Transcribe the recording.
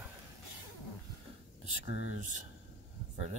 The screws for